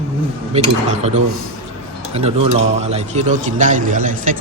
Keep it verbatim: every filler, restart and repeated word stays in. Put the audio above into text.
ไม่ถูกปากโดโด งั้นโดโดรออะไรที่โดโดกินได้เหลืออะไรไส้